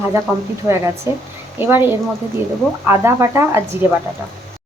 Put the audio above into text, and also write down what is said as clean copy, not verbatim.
ভাজা কমপ্লিট হয়ে গেছে। এবার এর মধ্যে দিয়ে দেবো আদা বাটা আর জিরে বাটাটা।